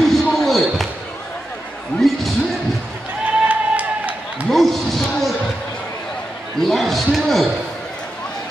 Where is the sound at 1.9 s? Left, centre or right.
Centre.